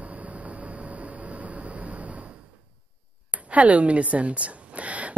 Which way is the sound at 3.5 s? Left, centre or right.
Right.